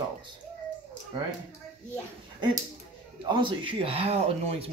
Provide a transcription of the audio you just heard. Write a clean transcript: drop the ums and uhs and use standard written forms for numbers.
Dogs, right? Yeah. And honestly, show you how annoying.